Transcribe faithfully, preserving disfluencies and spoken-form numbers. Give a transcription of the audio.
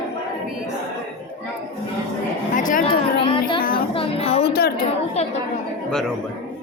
આ ચડતો ક્રમ ને આ આ ઉતરતો. ઉતરતો ક્રમ. બરોબર.